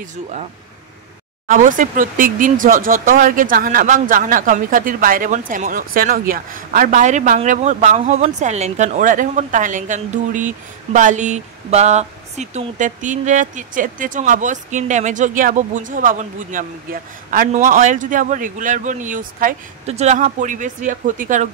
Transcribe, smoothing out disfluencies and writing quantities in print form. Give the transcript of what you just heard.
ᱦᱤᱡᱩᱜᱼᱟ᱾ ᱟᱵᱚ ᱥᱮ ᱯᱨᱚᱛᱮᱠ ᱫᱤᱱ ᱡᱷᱚᱛᱚ ᱦᱚᱲ ᱜᱮ ᱡᱟᱦᱟᱱᱟᱜ ᱵᱟᱝ ᱡᱟᱦᱟᱱᱟᱜ ᱠᱟᱹᱢᱤ ᱠᱷᱟᱹᱛᱤᱨ ᱵᱟᱭᱨᱮ ᱵᱚᱱ ᱥᱮᱱᱚᱜ ᱜᱮᱭᱟ᱾ ᱟᱨ ᱵᱟᱭᱨᱮ ᱵᱟᱝ ᱦᱚᱸᱵᱚᱱ ᱥᱮᱱ ᱞᱮᱱᱠᱷᱟᱱ, ᱚᱲᱟᱜ ᱨᱮᱦᱚᱸ ᱵᱚᱱ ᱛᱟᱦᱮᱸ ᱞᱮᱱᱠᱷᱟᱱ, ᱫᱷᱩᱲᱤ, ᱵᱟᱹᱞᱤ ᱵᱟ ᱥᱤᱛᱩᱝ ᱛᱮ ᱛᱤᱱ ᱨᱮ ᱪᱮᱫ ᱛᱮ ᱪᱚᱝ ᱟᱵᱚᱣᱟᱜ ᱥᱠᱤᱱ ᱰᱮᱢᱮᱡᱚᱜ ᱜᱮᱭᱟ, ᱟᱵᱚ ᱵᱩᱡᱽ ᱦᱚᱸ ᱵᱟᱵᱚᱱ ᱵᱩᱡᱽ ᱧᱟᱢ ᱜᱮᱭᱟ᱾ ᱟᱨ ᱱᱚᱣᱟ ᱚᱭᱮᱞ ᱡᱩᱫᱤ ᱟᱵᱚ ᱨᱮᱜᱩᱞᱟᱨ ᱵᱚᱱ ᱤᱭᱩᱡᱽ ᱠᱷᱟᱡ, ᱛᱚ ᱡᱟᱦᱟᱸ ᱯᱚᱨᱤᱵᱮᱥ ᱨᱮᱭᱟᱜ ᱠᱷᱚᱛᱤᱠᱟᱨᱚᱠ।